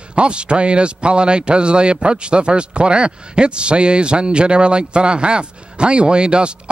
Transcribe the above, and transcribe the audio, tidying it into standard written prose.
Off straight is Pollinate as they approach the first quarter. It's Ace Engineer a length and a half. Highway Dust.